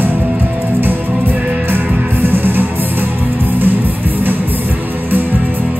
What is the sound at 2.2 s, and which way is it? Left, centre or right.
Music, right.